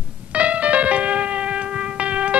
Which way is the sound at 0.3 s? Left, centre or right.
Right.